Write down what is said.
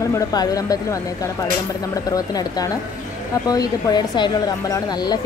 ഇവിടെ പാഴൂരമ്പലത്തിൽ വന്നേക്കാണ്. പാഴൂരമ്പലം നമ്മുടെ പർവ്വതത്തിനടുത്താണ്. അപ്പോൾ ഇത് പുഴയുടെ സൈഡിലുള്ള അമ്പലമാണ്. നല്ല